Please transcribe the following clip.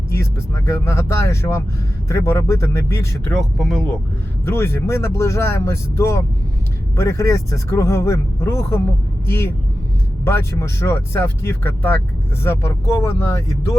Іспит. Нагадаю, що вам треба робити не більше трьох помилок. Друзі, ми наближаємось до перехрестя з круговим рухом і бачимо, що ця автівка так запаркована і досі.